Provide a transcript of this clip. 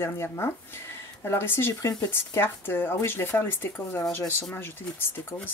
Dernièrement. Alors ici, j'ai pris une petite carte. Ah oui, je voulais faire les stickers, alors je vais sûrement ajouter des petits stickers.